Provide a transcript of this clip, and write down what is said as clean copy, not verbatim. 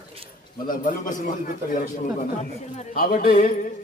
మళ్ళీ ఇంకో సినిమా చూపిస్తాడు ఎలక్షన్. కాబట్టి.